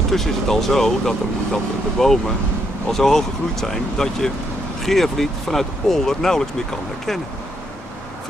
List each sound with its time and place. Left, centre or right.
0.1 s speech: centre